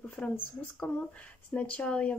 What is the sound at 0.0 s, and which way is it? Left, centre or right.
Speech, left.